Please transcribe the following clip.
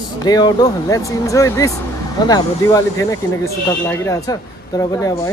Day out हो, let's enjoy this. अन्त हाम्रो दिवाली थिएन किनकि सुतक लागिरहेछ, तर पनि अब।